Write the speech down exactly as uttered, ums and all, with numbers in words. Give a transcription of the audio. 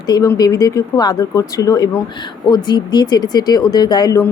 এবং বেবিদেরকে খুব আদর করছিল এবং ও জিভ দিয়ে চেটে চেটে ওদের গায়ে লোম।